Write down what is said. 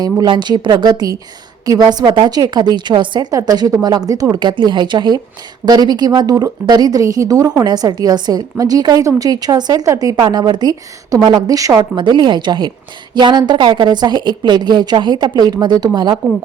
मुलांची प्रगती किंवा स्वतःची एखादी इच्छा असेल तर तशी तुम्हाला अगदी थोडक्यात लिहायची आहे. गरिबी किंवा दरिद्री ही दूर होण्यासाठी असेल, म्हणजे जी काही तुमची इच्छा असेल तर ती पानावरती तुम्हाला अगदी शॉर्टमध्ये लिहायची आहे. यानंतर काय करायचं आहे, एक प्लेट घ्यायची आहे. त्या प्लेटमध्ये तुम्हाला कुंकू.